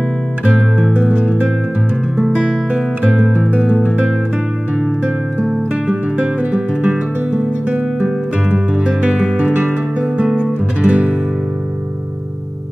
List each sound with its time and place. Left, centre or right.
0.5 s music: centre
0.9 s music: right
6.1 s music: right
8.5 s music: right
10.3 s music: right